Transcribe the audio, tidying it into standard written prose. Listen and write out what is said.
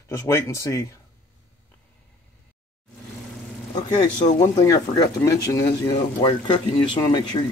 Just wait and see. Okay, so one thing I forgot to mention is, you know, while you're cooking, you just want to make sure you